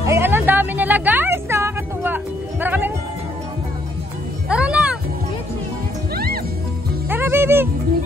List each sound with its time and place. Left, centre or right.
0.0 s a sound: centre
4.5 s music: centre
6.1 s music: right
7.1 s music: centre